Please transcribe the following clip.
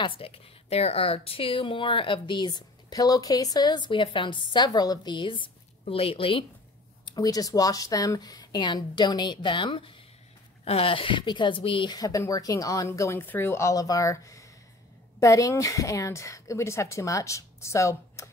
There are two more of these pillowcases. We have found several of these lately. We just wash them and donate them because we have been working on going through all of our bedding and we just have too much. So